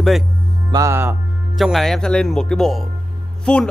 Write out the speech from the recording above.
B. Và trong ngày này em sẽ lên một cái bộ full.